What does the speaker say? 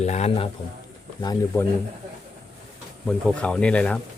ร้านนะครับผมร้านอยู่ บนภูเขานี่เลยนะครับ